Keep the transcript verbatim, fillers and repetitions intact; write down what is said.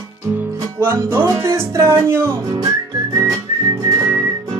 Cuando te extraño.